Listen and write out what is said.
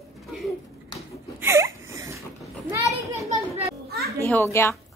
ये हो गया।